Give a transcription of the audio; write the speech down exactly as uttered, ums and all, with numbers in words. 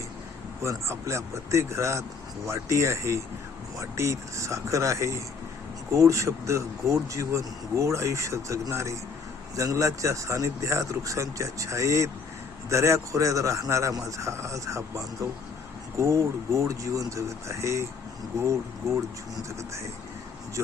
पण आपल्या प्रत्येक घरात वाटी आहे, वाटीत साखर आहे. गोड शब्द, गोड जीवन, गोड आयुष्य जगणारे, जंगलाच्या सानिध्यात, वृक्षांच्या छायेत, दऱ्याखोऱ्यात राहणारा माझा आज हा बांधव गोड गोड जीवन जगत आहे, गोड गोड जीवन जगत आहे.